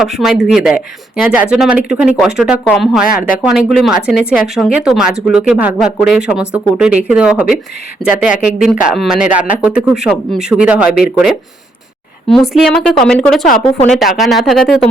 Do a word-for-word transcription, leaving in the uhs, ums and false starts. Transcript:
সবসময় ধুয়ে দেয়, যার জন্য আমার একটুখানি কষ্টটা কম হয়। আর দেখো অনেকগুলো মাছ এনেছে একসঙ্গে, তো মাছগুলোকে ভাগ ভাগ করে সমস্ত কৌটোয় রেখে দেওয়া হবে, যাতে এক একদিন মানে রান্না করতে খুব সব সুবিধা হয় বের করে। মুসলি আমাকে কমেন্ট করেছো, আপু ফোনে টাকা না থাকাতে।